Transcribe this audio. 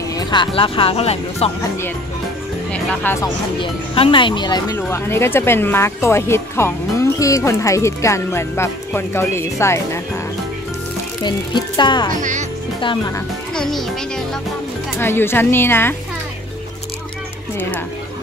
อย่างนี้ค่ะ ราคาเท่าไหร่ไม่รู้2,000 เยน เนี่ยราคา 2,000 เยน ข้างในมีอะไรไม่รู้อ่ะ อันนี้ก็จะเป็นมาร์กตัวฮิตของที่คนไทยฮิตกันเหมือนแบบคนเกาหลีใส่นะคะ เป็นพิตต้า พิตต้ามา หนูหนีไปเดินรอบๆนี้ก่อน อยู่ชั้นนี้นะ ใช่ นี่ค่ะ